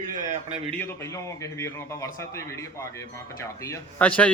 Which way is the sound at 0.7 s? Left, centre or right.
Centre.